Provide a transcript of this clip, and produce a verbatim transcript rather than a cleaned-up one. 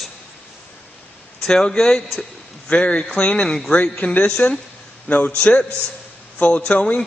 Tailgate, very clean and great condition. No chips, full towing.